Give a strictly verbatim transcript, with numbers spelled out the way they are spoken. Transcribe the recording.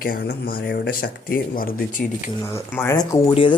ാണ് മഴയുടെ ശക്തി വർദ്ധിച്ചിരിക്കുന്നത്. മഴ കൂടിയത്.